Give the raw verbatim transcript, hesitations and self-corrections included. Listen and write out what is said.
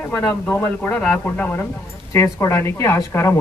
మనం దోమలు కూడా రాకుండా మనం చేసుకోవడానికి ఆస్కారం.